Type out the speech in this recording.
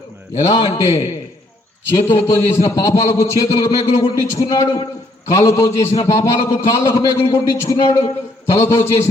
ఎలా అంటే చేతులతో చేసిన పాపాలకు చేతులకు మేకులు కొట్టించుకున్నాడు, కాళ్ళతో చేసిన పాపాలకు కాళ్ళకు మేకులు కొట్టించుకున్నాడు, తలతో చేసిన.